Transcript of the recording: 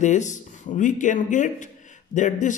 This we can get that this